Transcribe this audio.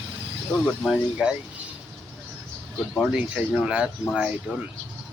So, good morning, guys. Good morning sa inyong lahat, mga idol.